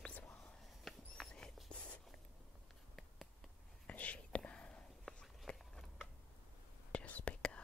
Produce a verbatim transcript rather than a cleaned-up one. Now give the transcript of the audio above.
Was. It's a sheet mask, just because.